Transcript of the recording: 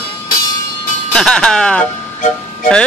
Hey.